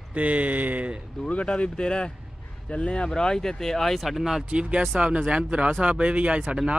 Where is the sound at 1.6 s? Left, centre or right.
Left.